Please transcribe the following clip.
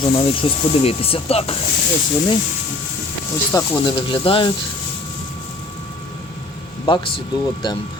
Можна навіть щось подивитися. Так, ось вони. Ось так вони виглядають. Baxi Duo Temp.